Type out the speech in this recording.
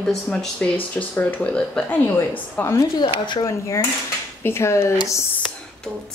This much space just for a toilet. But anyways, I'm gonna do the outro in here because the